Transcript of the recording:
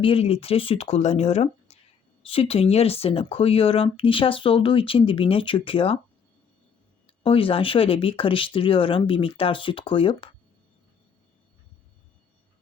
1 litre süt kullanıyorum. Sütün yarısını koyuyorum. Nişasta olduğu için dibine çöküyor. O yüzden şöyle bir karıştırıyorum bir miktar süt koyup.